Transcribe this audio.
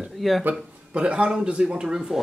Yeah. But how long does he want a room for?